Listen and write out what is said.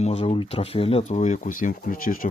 Може, ультрафіолетову якусь їм включити, щоб.